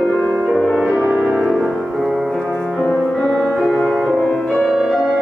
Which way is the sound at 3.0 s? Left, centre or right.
Left.